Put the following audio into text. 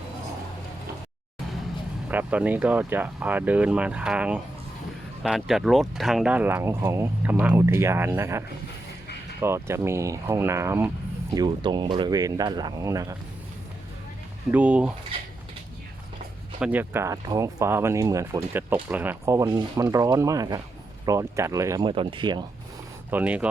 ครับตอนนี้ก็จะพาเดินมาทาง ลานจอดรถทางด้านหลังของธรรมอุทยานนะครับ ก็จะมีห้องน้ำอยู่ตรงบริเวณด้านหลังนะครับ ดู บรรยากาศท้องฟ้าวันนี้เหมือนฝนจะตกแล้วนะเพราะมันร้อนมากครับร้อนจัดเลยครับเมื่อตอนเที่ยง ตอนนี้ก็